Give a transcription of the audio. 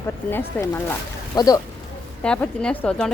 Paper తినేస్తాయి మళ్ళా. వద్దు, paper తినేస్తావు. దొండ.